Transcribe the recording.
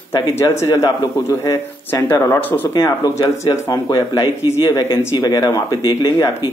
ताकि जल्द से जल्द आप लोग को जो है सेंटर अलॉट्स हो सके। आप लोग जल्द से जल्द फॉर्म को अप्लाई कीजिए, वैकेंसी वगैरह वहां पे देख लेंगे, आपकी।